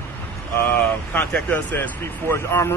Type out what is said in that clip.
Contact us at Speedforged Armory.